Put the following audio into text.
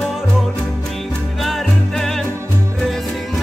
Olvidarte.